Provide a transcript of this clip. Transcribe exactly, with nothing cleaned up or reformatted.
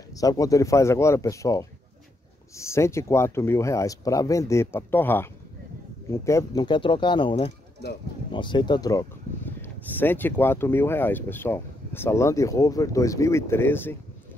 Sabe quanto ele faz agora, pessoal? cento e quatro mil reais para vender, para torrar. Não quer, não quer trocar não, né? Não. Não aceita troca. cento e quatro mil reais, pessoal. Essa Land Rover dois mil e treze.